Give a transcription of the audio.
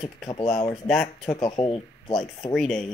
Took a couple hours. That took a whole, like, 3 days.